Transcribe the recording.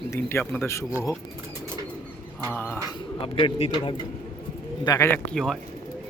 দিনটি আপনাদের শুভ হোক। আপডেট দিতে থাকবো, দেখা যাক কী হয়।